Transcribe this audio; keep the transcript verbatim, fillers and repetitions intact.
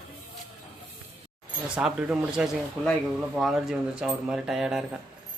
சாப்பிட்டுட்டு முடிச்சாச்சுங்க. குள்ளாய்க்கு உள்ள இப்போ அலர்ஜி வந்துருச்சா, ஒரு மாதிரி டயர்டாக இருக்கேன்.